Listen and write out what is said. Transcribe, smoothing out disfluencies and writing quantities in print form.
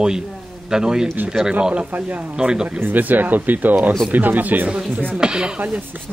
Da noi il terremoto, non rido più. Invece ha colpito vicino. Sembra che la paglia si.